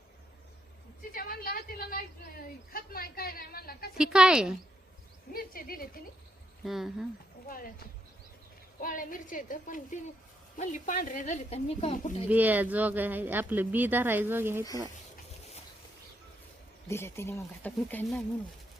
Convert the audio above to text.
तिच्या म्हणला तिला नाही खत नाही काय नाही म्हणला. ती काय आहे? मिरची दिली तिने. हा हा. वाळ्या वाळ्या मिरच्या आहेत, पण तिने म्हणली पांढऱ्या झाली तर मी का कुठे. बिया जोग आहे आपलं बी धराय जोगे आहे तर. दिल्या तिने, मग आता मी काय नाही म्हणू.